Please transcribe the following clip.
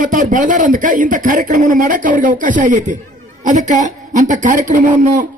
ಇವತ್ತು ಅವ್ರು ಬೆಳೆದಾರ ಅಂದಕ ಇಂಥ ಕಾರ್ಯಕ್ರಮವನ್ನು ಮಾಡಕ್ ಅವ್ರಿಗೆ ಅವಕಾಶ ಆಗೈತಿ. ಅದಕ್ಕ ಅಂತ ಕಾರ್ಯಕ್ರಮವನ್ನು.